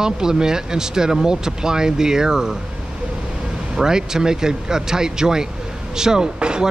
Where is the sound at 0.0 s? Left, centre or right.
Centre.